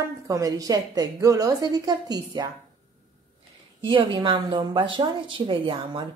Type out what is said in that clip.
Come ricette golose di Cartisia. Io vi mando un bacione e ci vediamo al